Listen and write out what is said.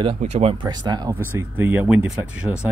Which I won't press that, obviously the wind deflector, should I say.